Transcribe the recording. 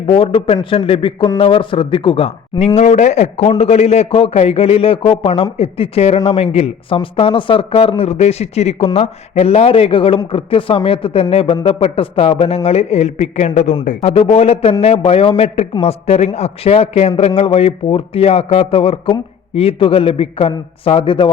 Board pension ലഭിക്കുന്നവർ ശ്രദ്ധിക്കുക. നിങ്ങളുടെ അക്കൗണ്ടുകളിലേക്കോ കൈകളിലേക്കോ പണം എത്തിച്ചേരണമെങ്കിൽ സംസ്ഥാന സർക്കാർ നിർദ്ദേശിച്ചിരിക്കുന്ന എല്ലാ രേഖകളും കൃത്യസമയത്ത് തന്നെ ബന്ധപ്പെട്ട സ്ഥാപനങ്ങളിൽ ഏൽപ്പിക്കേണ്ടതുണ്ട്. അതുപോലെ തന്നെ ബയോമെട്രിക് മസ്റ്ററിംഗ് അക്ഷയ കേന്ദ്രങ്ങൾ വഴി പൂർത്തിയാക്കാത്തവർക്കും ഈ തുക ലഭിക്കാൻ സാധ്യത.